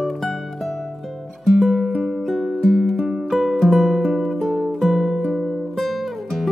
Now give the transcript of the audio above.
(no speech)